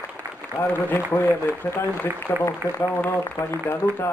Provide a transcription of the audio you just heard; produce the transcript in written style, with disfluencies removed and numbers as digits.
Bardzo dziękujemy. Przetańczyć z tobą chcę całą noc, pani Danuta.